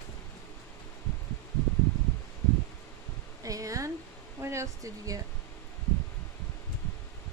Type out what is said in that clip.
And what else did you get?